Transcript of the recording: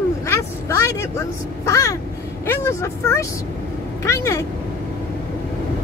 Last night it was fun. It was the first kind of